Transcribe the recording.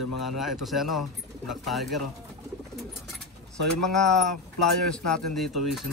Yung mga ano, ito si ano, Black Tiger oh. So yung mga flyers natin dito is